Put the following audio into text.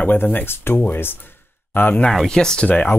Where the next door is. Now, yesterday I